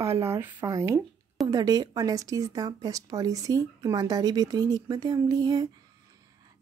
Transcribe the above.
All are fine. Of the day, honesty is the best policy. ईमानदारी बेहतरीन हिकमत अमली है।